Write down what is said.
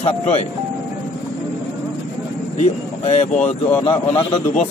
ছাত্ৰই অনাগত 2 বছৰ।